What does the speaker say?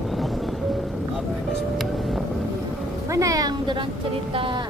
Mana yang dorang cerita?